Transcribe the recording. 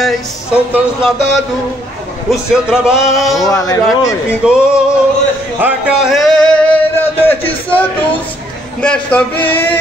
São transladados, o seu trabalho aqui findou, a carreira destes santos nesta vida.